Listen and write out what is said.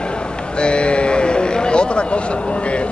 Otra cosa, porque